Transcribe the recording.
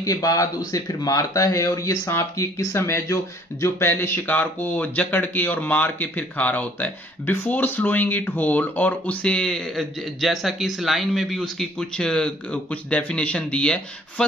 के बाद उसे फिर मारता है और ये सांप की एक किस्म है जो पहले शिकार को जकड़ के और मार के फिर खा रहा होता है। Before swallowing it whole, और उसे जैसा कि इस लाइन में भी उसकी कुछ कुछ डेफिनेशन दी है।